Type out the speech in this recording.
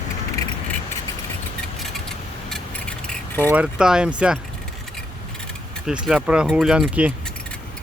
Повертаємося після прогулянки.